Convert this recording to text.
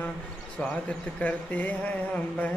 स्वागत करते हैं हम।